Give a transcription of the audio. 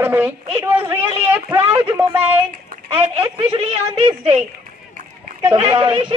It was really a proud moment, and especially on this day. Congratulations.